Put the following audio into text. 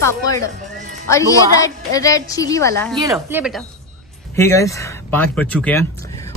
पापड़ और ये red chilli वाला है। ये लो। ले बेटा। हे गाइस, 5 बज चुके हैं।